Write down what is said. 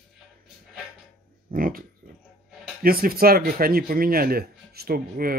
Вот. Если в царгах они поменяли, чтобы